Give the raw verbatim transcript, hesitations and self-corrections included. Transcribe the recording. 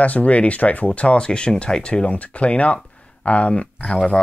That's a really straightforward task. It shouldn't take too long to clean up. Um, however,